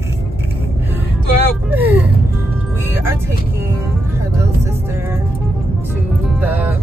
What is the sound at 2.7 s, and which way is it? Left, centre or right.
Music, centre.